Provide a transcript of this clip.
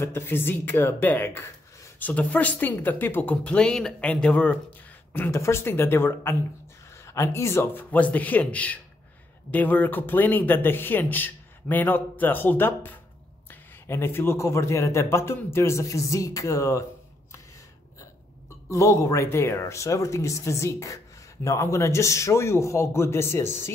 With the Fizik bag. So the first thing that people complain, and they were the first thing that they were uneasy of was the hinge. They were complaining that the hinge may not hold up. And if you look over there at the bottom, there's a Fizik logo right there. So everything is Fizik. Now I'm gonna just show you how good this is. See?